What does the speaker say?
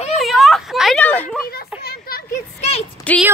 New York. I know. Be the slam dunk in skates. Do you?